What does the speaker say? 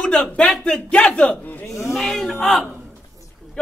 The back together. Man up.